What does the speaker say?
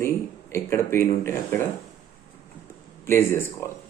ఎక్కడ పెయిన్ ఉంటే అక్కడ ప్లేస్ చేసుకోవాలి.